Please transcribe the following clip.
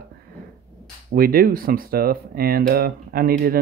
We do some stuff, and I needed